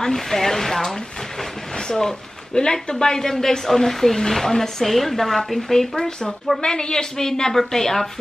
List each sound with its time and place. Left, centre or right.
0.0 s speech: centre
1.8 s a woman's voice: left; by 5.9 s centre
5.9 s a woman's voice: left